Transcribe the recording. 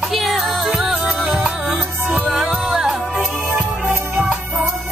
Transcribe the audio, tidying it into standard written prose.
You.